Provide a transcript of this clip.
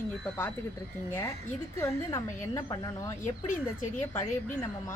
நீங்கள் இப்போ பார்த்துக்கிட்டு இருக்கீங்க. இதுக்கு வந்து நம்ம என்ன பண்ணணும், எப்படி இந்த செடியை பழையபடி நம்ம